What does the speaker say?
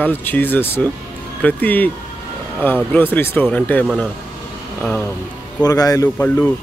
Cheeses ప్రతి grocery store అంటే మన కూరగాయలు, పళ్ళు.